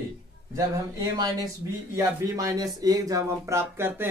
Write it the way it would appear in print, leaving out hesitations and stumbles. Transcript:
जब हम a minus B या b minus ए जब हम प्राप्त करते हैं।